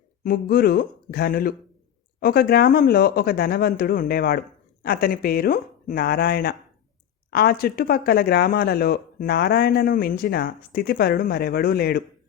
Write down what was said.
ముగ్గురు ఘనులు. ఒక గ్రామంలో ఒక ధనవంతుడు ఉండేవాడు. అతని పేరు నారాయణ. ఆ చుట్టుపక్కల గ్రామాలలో నారాయణను మించిన స్థితిపరుడు మరెవడూ లేడు.